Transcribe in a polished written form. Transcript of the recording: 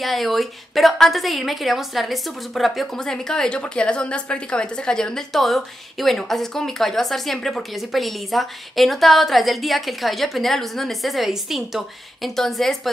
De hoy, pero antes de irme quería mostrarles súper súper rápido cómo se ve mi cabello, porque ya las ondas prácticamente se cayeron del todo. Y bueno, así es como mi cabello va a estar siempre, porque yo soy pelilisa. He notado a través del día que el cabello, depende de la luz en donde esté, se ve distinto. Entonces pues